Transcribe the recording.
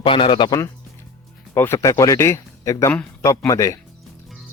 पाहणार आहोत आपण. पाहू शकता, क्वालिटी एकदम टॉपमध्ये.